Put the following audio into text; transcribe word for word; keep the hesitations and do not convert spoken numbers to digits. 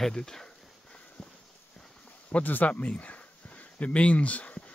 Headed. What does that mean? It means